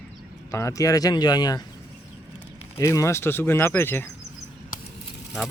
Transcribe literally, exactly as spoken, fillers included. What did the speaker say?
પણ અત્યારે છે ને જો અહીંયા એવી મસ્ત સુગંધ આપે છે.